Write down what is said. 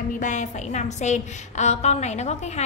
23,5 cm. Con này nó có cái hai.